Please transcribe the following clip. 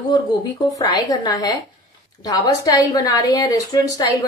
और गोभी को फ्राई करना है। ढाबा स्टाइल बना रहे हैं, रेस्टोरेंट स्टाइल।